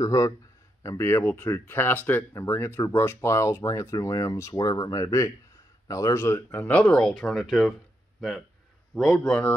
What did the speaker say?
Hook and be able to cast it and bring it through brush piles, bring it through limbs, whatever it may be. Now there's another alternative that Roadrunner